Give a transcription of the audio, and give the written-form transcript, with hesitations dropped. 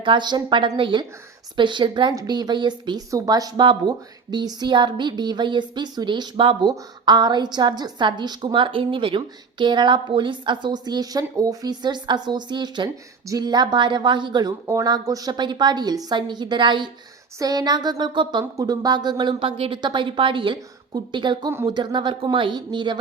Prakashan Padannayil, special branch DYSP Subhash Babu, DCRB DYSP Suresh Babu, RI charge Satheesh Kumar എന്നിവരും Kerala police association officers association ജില്ലാ ഭാരവാഹികളും ഓണാഘോഷ പരിപാടിയിൽ സന്നിഹിതരായി. സേനാംഗങ്ങൾക്കൊപ്പം കുടുംബാംഗങ്ങളും പങ്കെടുത്ത പരിപാടിയിൽ കുട്ടികൾക്കും മുതിർന്നവർക്കുമായി നിരവധി.